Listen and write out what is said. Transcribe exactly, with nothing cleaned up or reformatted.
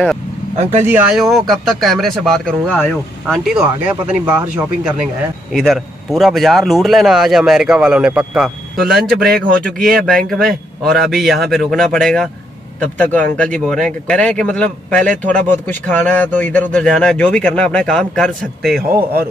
Uncle जी आए हो, कब तक कैमरे से बात करूंगा, आयो। आंटी तो आ गए, पता नहीं बाहर शॉपिंग करने गए हैं। इधर पूरा बाजार लूट लेना आज अमेरिका वालों ने पक्का। तो लंच ब्रेक हो चुकी है बैंक में और अभी यहाँ पे रुकना पड़ेगा। तब तक अंकल जी बोल रहे हैं कि कह रहे हैं कि मतलब पहले थोड़ा बहुत कुछ खाना है तो इधर उधर जाना है, जो भी करना अपना काम कर सकते हो। और।